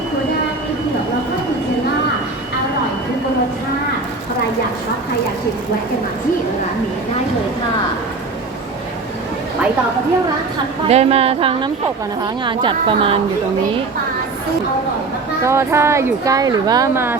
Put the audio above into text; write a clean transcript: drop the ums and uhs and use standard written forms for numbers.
ถั่วแดงมีเผือกแล้วก็นูเทลล่าอร่อยทุกรสชาติใครอยากช็อปใครอยากชิมแวะกันมาที่ร้านนี้ได้เลยค่ะ ไปต่อกันที่ร้านถัดไป เดินมาทางน้ำตกอะนะคะ งานจัดประมาณอยู่ตรงนี้ ปลาซิ่งอร่อยมากๆ ก็ถ้าอยู่ใกล้หรือว่ามา